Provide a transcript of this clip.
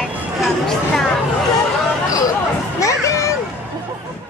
Megan!